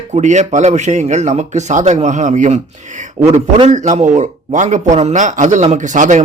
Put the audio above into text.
கூடிய பல விஷயங்கள் நமக்கு சாதகமாக அமையும். ஒரு பொருள் நம்ம வாங்க போனோம்னா அதில் நமக்கு சாதகம்.